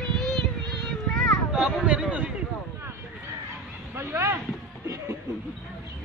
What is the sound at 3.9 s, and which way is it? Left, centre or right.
Speech, right.